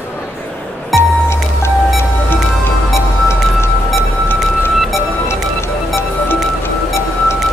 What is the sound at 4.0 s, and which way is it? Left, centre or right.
Music, left.